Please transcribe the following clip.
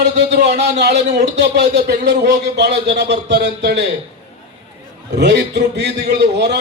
ಮಾಡ್ತಿದ್ರು, ಅಣ್ಣ ನಾಳೆ ನೀವು ಹುಟ್ಟುಹಬ್ಬ ಇದೆ, ಬೆಂಗಳೂರಿಗೆ ಹೋಗಿ ಬಹಳ ಜನ ಬರ್ತಾರೆ ಅಂತೇಳಿ. ರೈತರು ಬೀದಿಗಳು ಹೋರಾಟ.